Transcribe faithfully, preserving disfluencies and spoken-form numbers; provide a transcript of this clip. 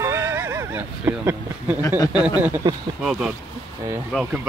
Yeah, three of them. Well done. Yeah. Welcome back.